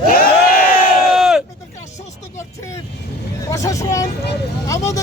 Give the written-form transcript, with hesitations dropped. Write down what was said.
আপনাদেরকে আশ্বস্ত করছি, প্রশাসন আমাদের।